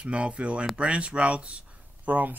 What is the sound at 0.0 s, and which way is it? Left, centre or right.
Speech, centre.